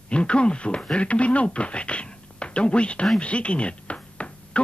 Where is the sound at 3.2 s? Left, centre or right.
Left.